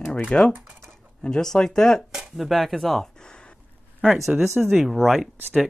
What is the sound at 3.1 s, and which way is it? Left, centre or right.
Gasp, centre.